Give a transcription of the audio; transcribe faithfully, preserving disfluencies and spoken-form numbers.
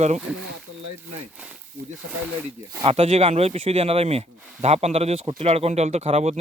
आता लाईट नाही, उद्या सकाळी लाईट येते. आता जी गांडुळी पिशवी देणार आहे मी, दहा पंधरा दिवस खुट्टीला अडकून ठेवलं तर खराब होत नाही.